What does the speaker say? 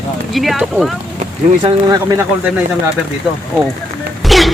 Ito oh. Yung isang kami na call time na isang rapper dito. Oh.